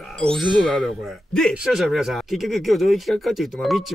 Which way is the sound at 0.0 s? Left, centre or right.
Centre.